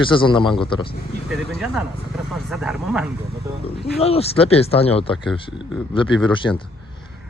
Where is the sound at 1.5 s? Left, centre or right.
Centre.